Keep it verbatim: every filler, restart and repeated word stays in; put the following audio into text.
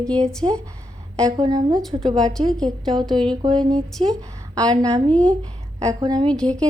গিয়েছে। এখন আমরা ছোটো বাটির কেকটাও তৈরি করে নিচ্ছি আর নামিয়ে এখন আমি ঢেকে।